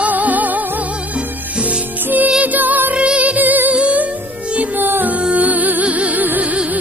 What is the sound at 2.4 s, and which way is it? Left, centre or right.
Music, right.